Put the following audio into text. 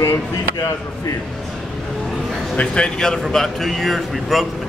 These guys were fierce. They stayed together for about 2 years. We broke the